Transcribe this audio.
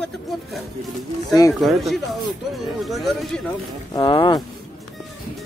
50 quanto, cara? 50. Original, os dois original. Ah.